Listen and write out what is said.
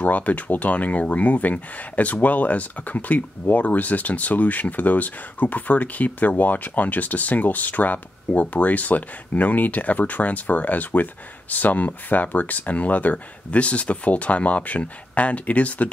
Droppage while donning or removing, as well as a complete water-resistant solution for those who prefer to keep their watch on just a single strap or bracelet. No need to ever transfer as with some fabrics and leather. This is the full-time option, and it is the